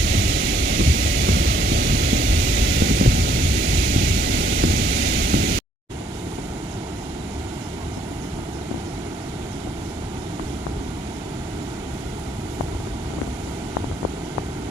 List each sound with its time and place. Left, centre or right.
0.0 s vehicle: right